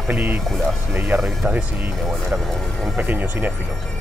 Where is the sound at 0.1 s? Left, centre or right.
Right.